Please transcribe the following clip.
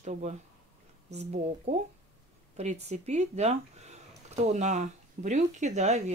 Чтобы сбоку прицепить, да, кто на брюки, да,